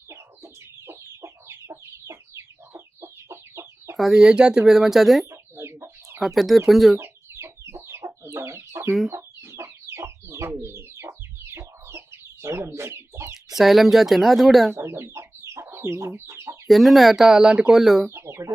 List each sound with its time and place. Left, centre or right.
0.1 s chicken: right
3.9 s speech: centre
4.2 s speech: centre
5.2 s chicken: right
6.1 s speech: centre
7.0 s chicken: right
10.5 s bird: right
11.5 s chicken: right
13.6 s speech: centre
14.8 s chicken: right
16.6 s speech: centre
18.1 s chicken: right